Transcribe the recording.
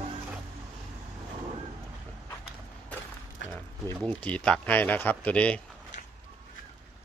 มีบุ้งกีตักให้นะครับตัวนี้